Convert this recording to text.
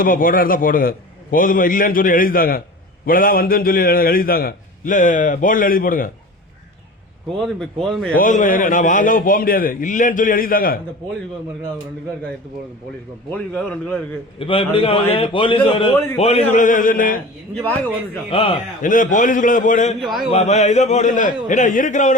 போடுறதா போடுங்க. கோதுமை இல்லைன்னு சொல்லி எழுதித்தாங்க. இவ்வளவுதான் வந்துன்னு சொல்லி எழுதித்தாங்க. இல்ல போர்டில் எழுதி போடுங்க. கோதுமை கோதுமை கோதுமை நான் வாங்காம போக முடியாது இல்லைன்னு சொல்லி எழுதித்தாங்க. அந்த போலீஸ் கோதுமை இருக்கா, அது 2 கிலோ இருக்கா, எடுத்து போடுங்க. போலீஸ் கோதுமை 2 கிலோ இருக்கு. இப்ப எப்படிங்க அவங்க போலீஸ் போலீஸுக்குள்ளது எதுன்னு? இங்க வாங்க ஒரு நிமிஷம். என்ன போலீஸுக்குள்ளத போடு, இங்க வாங்க. இதை போடுன்னு என்ன இருக்கிறவன.